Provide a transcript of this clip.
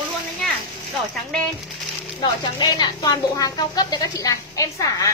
Luôn đấy nha. Đỏ trắng đen. Đỏ trắng đen ạ, toàn bộ hàng cao cấp đấy các chị này. Em xả.